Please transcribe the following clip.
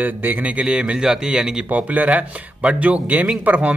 देखने के लिए मिल जाती है, यानी कि पॉपुलर है। बट जो गेमिंग परफॉर्मेंस